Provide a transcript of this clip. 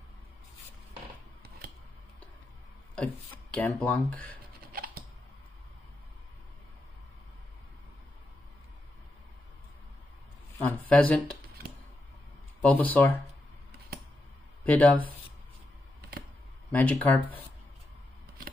A Gamblanc. Unfezant, Bulbasaur, Pidove, Magikarp.